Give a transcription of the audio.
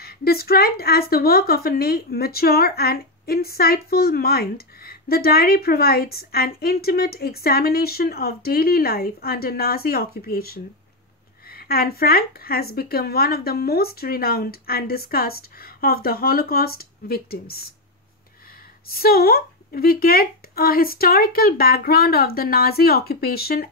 Described as the work of a mature and insightful mind, the diary provides an intimate examination of daily life under Nazi occupation. Anne Frank has become one of the most renowned and discussed of the Holocaust victims. So, we get a historical background of the Nazi occupation.